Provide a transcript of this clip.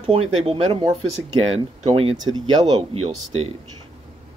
Point, they will metamorphose again, going into the yellow eel stage.